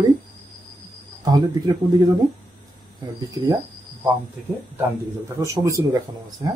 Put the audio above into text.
তাহলে বিক্রিয়া কোন দিকে যাবে? বিক্রিয়া বাম থেকে ডান দিকে যাবে। তারপর সবুজ চিহ্ন দেখানো আছে, হ্যাঁ।